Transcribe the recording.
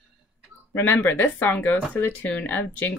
Remember, this song goes to the tune of Jingle.